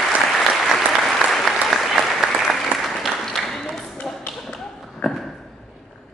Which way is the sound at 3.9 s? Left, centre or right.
Left.